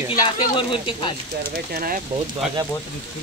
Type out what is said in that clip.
गिलासे भर भर के खा ली। करवे चना है, बहुत बाजा, बहुत।